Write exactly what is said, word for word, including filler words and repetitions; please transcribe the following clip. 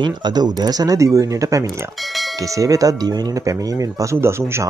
අද උදෑසන දිවයිනට පැමිණියා. කෙසේ වෙතත් දිවයිනට පැමිණීමෙන් පසු දසුන්.